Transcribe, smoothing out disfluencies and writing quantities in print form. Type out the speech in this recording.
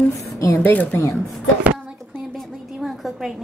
And bagel thins. Does that sound like a plan, Bentley? Do you want to cook right now?